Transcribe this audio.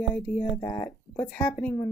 Idea that what's happening when